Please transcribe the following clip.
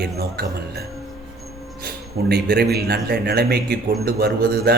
என் நோக்கமல்ல. உன்னை விரைவில் நல்ல நிலைமைக்கு கொண்டு வருவதுதான்.